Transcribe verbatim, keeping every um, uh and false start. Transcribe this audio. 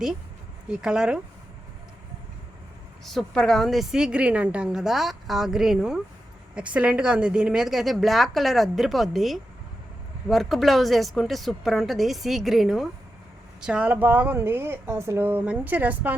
ఈ కలరు సూపర్గా ఉంది. సీ గ్రీన్ అంటాం కదా, ఆ గ్రీను ఎక్సలెంట్గా ఉంది. దీని మీదకైతే బ్లాక్ కలర్ అద్దరిపోద్ది. వర్క్ బ్లౌజ్ వేసుకుంటే సూపర్ ఉంటుంది. సీ గ్రీను చాలా బాగుంది అసలు, మంచి రెస్పాన్స్.